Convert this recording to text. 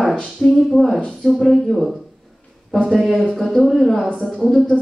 Ты не плачь, все пройдет. Повторяю в который раз откуда-то.